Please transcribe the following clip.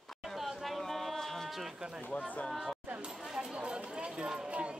山頂行かない。 150円。